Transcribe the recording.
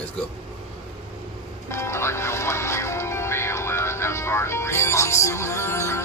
Let's go. I'd like to know what you feel as far as responsibility.